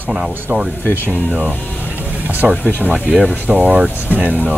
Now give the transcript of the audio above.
When I started fishing, I started fishing like the Everstarts and